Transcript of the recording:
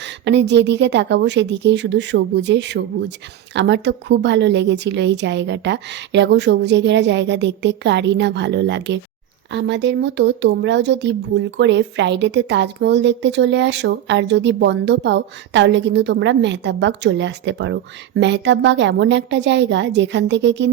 মানে যেদিকে তাকাবো সেদিকেই শুধু সবুজে সবুজ। আমার তো খুব ভালো লেগেছিল এই জায়গাটা। এরকম সবুজে ঘেরা জায়গা দেখতে কারই না ভালো লাগে। আমাদের মতো তোমরাও যদি ভুল করে ফ্রাইডেতে তাজমহল দেখতে চলে আসো আর যদি বন্ধ পাও, তাহলে কিন্তু তোমরা মেহতাববাগ চলে আসতে পারো। মেহতাববাগ এমন একটা জায়গা যেখান থেকে কিন্তু।